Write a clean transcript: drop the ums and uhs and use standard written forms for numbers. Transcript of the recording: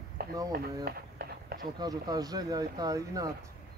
Na ovome, jer što kažu, ta želja i taj inat.